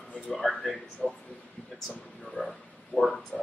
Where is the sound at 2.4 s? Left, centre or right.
Left.